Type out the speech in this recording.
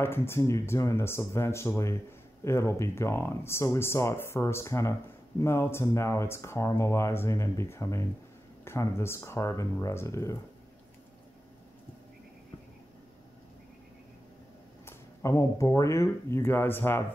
I continue doing this, eventually it'll be gone. So we saw it first kind of melt, and now it's caramelizing and becoming kind of this carbon residue. I won't bore you. You guys have